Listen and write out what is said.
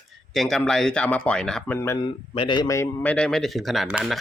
เก็งกำไรหรือจะเอามาปล่อยนะครับ มันไม่ได้ถึงขนาดนั้นนะ